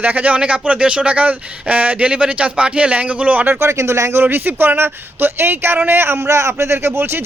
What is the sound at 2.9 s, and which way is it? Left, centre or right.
Speech, right.